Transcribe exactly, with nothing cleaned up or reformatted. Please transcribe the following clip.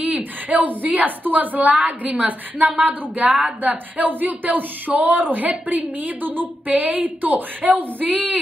Eu vi as tuas lágrimas na madrugada, eu vi o teu choro reprimido no peito, eu vi.